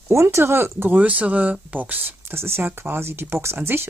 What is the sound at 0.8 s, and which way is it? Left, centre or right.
Speech, right.